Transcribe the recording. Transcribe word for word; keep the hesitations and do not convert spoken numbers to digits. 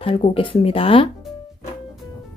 달고 오겠습니다.